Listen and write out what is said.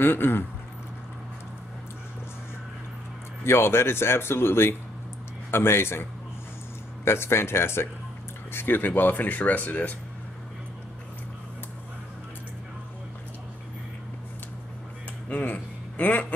Y'all, that is absolutely amazing. That's fantastic. Excuse me while I finish the rest of this.